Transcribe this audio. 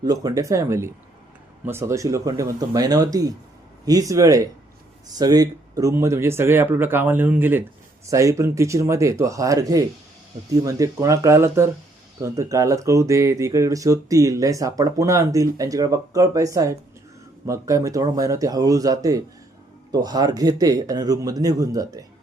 Lokhande family. मग सदाशिव लोखंडे म्हणतो, मैनावती, हीच वेळ आहे. सगळे रूममध्ये, म्हणजे सगळे आपल्या आपल्या कामाला निघून गेलेत. साई पण किचनमध्ये, तो हार घे. मग ती म्हणते, कोणा कळालं तर? तो म्हणतो, कळालं तर कळू दे, ते इकडे इकडे शोधतील, नाही सापडला पुन्हा आणतील, यांच्याकडे बक्कळ पैसा आहे. मग काय मित्रांनो, मैनावती हळूहळू जाते, तो हार घेते आणि रूममध्ये निघून जाते.